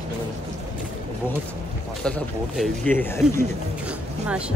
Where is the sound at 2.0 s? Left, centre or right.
Centre.